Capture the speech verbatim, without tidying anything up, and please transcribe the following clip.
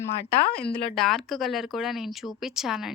అనమాట. ఇందులో dark colour కూడా నేను చూపించాను.